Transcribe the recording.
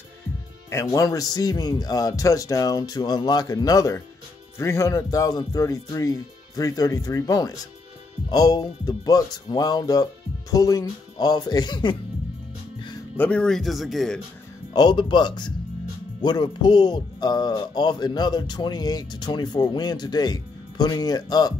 And one receiving touchdown to unlock another 300,333 bonus. Oh, the Bucs wound up pulling off a... Let me read this again. Oh, the Bucs would have pulled off another 28-24 win today, putting it up.